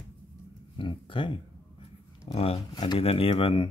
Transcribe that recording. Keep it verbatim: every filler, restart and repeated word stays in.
Okay. Well, I didn't even